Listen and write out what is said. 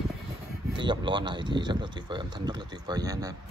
Cái dòng loa này thì rất là tuyệt vời, âm thanh rất là tuyệt vời nha anh em.